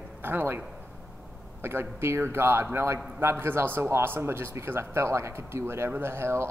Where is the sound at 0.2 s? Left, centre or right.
Right.